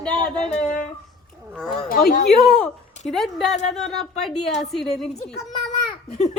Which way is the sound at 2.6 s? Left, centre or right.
Centre.